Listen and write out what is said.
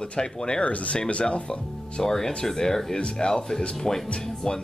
The type 1 error is the same as alpha. So our answer there is alpha is 0.1.